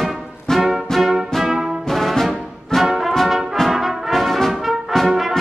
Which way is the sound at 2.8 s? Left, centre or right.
Centre.